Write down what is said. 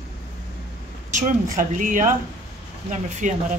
شوي بنخليها نعمل فيها مرة.